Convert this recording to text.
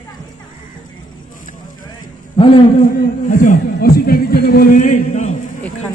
Hello, আচ্ছা, অসিতা কিছু একটা বলবে, এই দাঁড়াও। এখানে।